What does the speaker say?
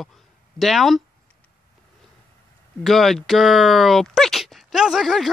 Down. Good girl. Break. That's a good girl.